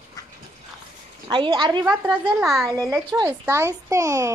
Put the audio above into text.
Ahí arriba atrás del helecho está este.